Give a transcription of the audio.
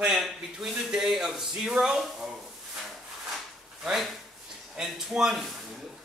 Plant between the day of 0, right, and 20.